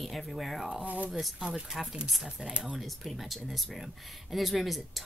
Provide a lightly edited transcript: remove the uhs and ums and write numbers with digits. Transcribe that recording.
Everywhere. All the crafting stuff that I own is pretty much in this room. And this room is a